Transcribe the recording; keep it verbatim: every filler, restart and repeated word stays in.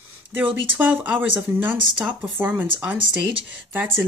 There will be twelve hours of non-stop performance on stage. That's